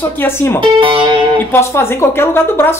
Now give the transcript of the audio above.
Aqui acima. E posso fazer em qualquer lugar do braço.